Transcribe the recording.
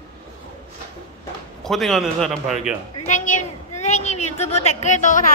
코딩하는 사람 발견. 선생님 유튜브 댓글도.